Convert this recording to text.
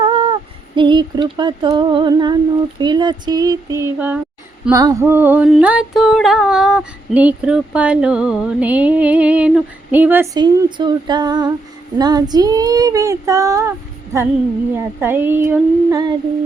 నీ కృపతో నన్ను పిలచితివా. మహోన్నతుడా, నీ కృపలో నేను నివసించుట నా జీవిత ధన్యతయున్నది.